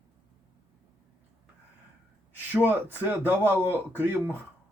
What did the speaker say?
Що це давало, крім